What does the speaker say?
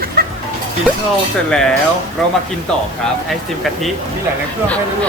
กินข้าวเสร็จแล้วเรามากินต่อครับ ไอศกรีมกะทิมีหลายๆเครื่องให้เลือก